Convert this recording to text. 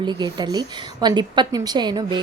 ಗೇಟಲ್ಲಿ ಒಂದು 20 ನಿಮಿಷ ಏನೋ.